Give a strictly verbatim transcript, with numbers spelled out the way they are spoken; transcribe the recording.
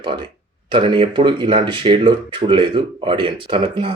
చెప్పాలి. తనని ఎప్పుడు ఇలాంటి షేడ్లో చూడలేదు ఆడియన్స్. తన.